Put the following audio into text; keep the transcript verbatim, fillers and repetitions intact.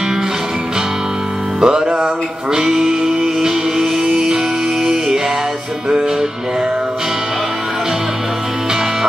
But I'm free as a bird now.